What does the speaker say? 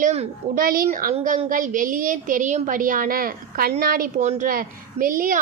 மேலும் உடலின் அங்கங்கள் வெளியே தெரியும்படியான கண்ணாடி போன்ற மெல்லிய.